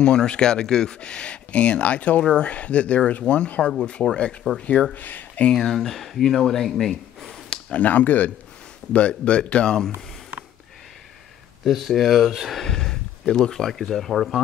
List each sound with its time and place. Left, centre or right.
0.0 s speech: left
4.9 s speech: left
5.6 s speech: centre
7.7 s speech: left
8.9 s speech: left
11.6 s speech: centre
12.3 s speech: centre
12.5 s speech: centre